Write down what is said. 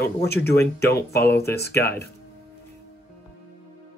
Don't know what you're doing, don't follow this guide.